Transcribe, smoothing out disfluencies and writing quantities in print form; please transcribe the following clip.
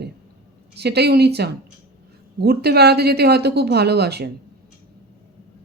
সেটাই উনি চান। ঘুরতে বেড়াতে যেতে হয়তো খুব ভালোবাসেন।